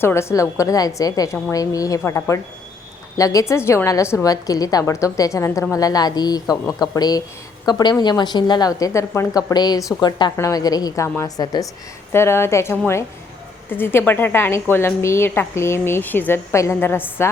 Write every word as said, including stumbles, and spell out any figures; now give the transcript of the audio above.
थोडंसं लवकर जायचं आहे, त्याच्यामुळे मी हे फटाफट लगेचच जेवणाला सुरुवात केली ताबडतोब. त्याच्यानंतर मला लादी, क कपडे कपडे म्हणजे मशीनला लावते तर पण कपडे सुकत टाकणं वगैरे ही कामं असतातच, तर त्याच्यामुळे तर तिथे बटाटा आणि कोलंबी टाकली मी शिजत. पहिल्यांदा रस्सा.